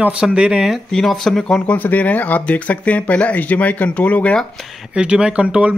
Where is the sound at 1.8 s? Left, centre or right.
Left.